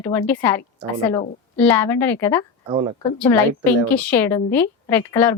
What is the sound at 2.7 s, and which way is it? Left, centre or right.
Speech, centre.